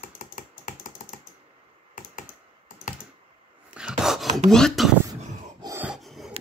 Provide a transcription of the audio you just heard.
What the?